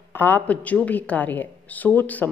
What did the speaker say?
आप जो भी कार्य सोच समझ।